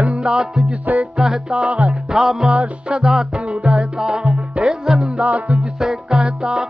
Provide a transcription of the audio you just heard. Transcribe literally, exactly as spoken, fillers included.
झंडा तुझसे कहता है खामोश सदा क्यों रहता है, ए झंडा तुझसे कहता।